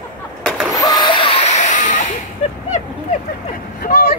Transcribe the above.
Oh.